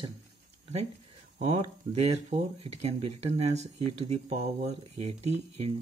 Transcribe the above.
Right? Or therefore it can be written as e to the power at.